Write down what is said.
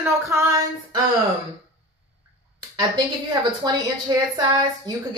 No cons. I think if you have a 20-inch head size, you could